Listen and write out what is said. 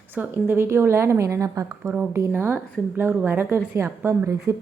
So இந்த வீடியோவில் நம்ம என்னென்ன பார்க்க போகிறோம் அப்படின்னா, சிம்பிளாக ஒரு வரகரிசி அப்பம் ரெசிபி.